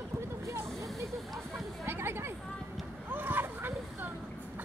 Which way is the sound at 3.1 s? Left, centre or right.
Right.